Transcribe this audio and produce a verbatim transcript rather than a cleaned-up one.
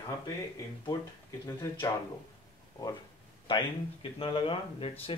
यहाँ पे इनपुट कितने थे, चार लोग, और टाइम कितना लगा, let's say.